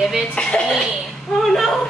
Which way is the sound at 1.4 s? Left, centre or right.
Centre.